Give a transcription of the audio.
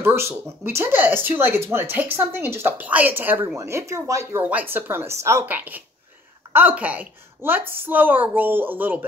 Universal. We tend to, as two-leggeds, want to take something and just apply it to everyone. If you're white, you're a white supremacist. Okay. Okay. Let's slow our roll a little bit.